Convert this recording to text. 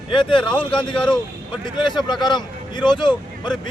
ఏదైతే రాహుల్ గాంధీ గారు మరి డిక్లరేషన్ ప్రకారం ఈరోజు మరి.